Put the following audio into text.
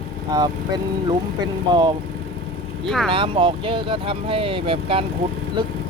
เป็นหลุมเป็นบ่อ ยิ่งน้ำออกเยอะก็ทำให้แบบการขุดลึก